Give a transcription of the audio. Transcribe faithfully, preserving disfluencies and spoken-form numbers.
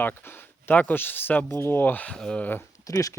Також все було е, трішки.